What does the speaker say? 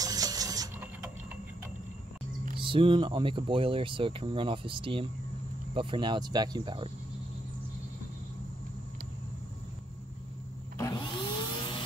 Soon I'll make a boiler so it can run off of steam, but for now it's vacuum powered.